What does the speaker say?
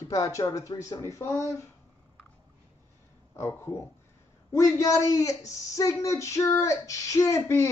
Patch out of 375. Oh, cool. We've got a signature champion.